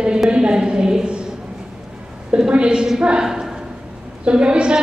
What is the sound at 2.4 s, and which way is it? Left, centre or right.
A woman's voice, right.